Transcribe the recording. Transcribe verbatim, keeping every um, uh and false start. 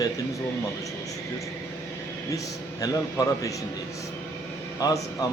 Şikayetimiz olmadı çok şükür. Biz helal para peşindeyiz. Az ama.